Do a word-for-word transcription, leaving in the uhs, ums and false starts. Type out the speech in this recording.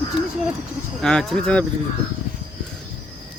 சின்ன சின்னதாக பிச்சு பிச்சு. ஆ, சின்ன சின்னதாக பிச்சு பிச்சு போடு.